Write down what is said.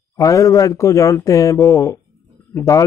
आयुर्वेद को जानते हैं वो दाल।